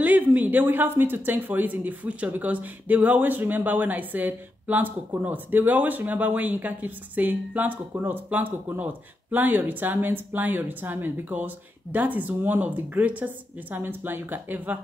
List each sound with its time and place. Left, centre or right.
0.0 s speech: right